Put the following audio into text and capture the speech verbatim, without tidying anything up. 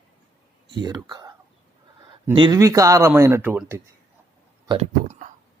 ఎరుక, నిర్వికారమైనటువంటిది, పరిపూర్ణం.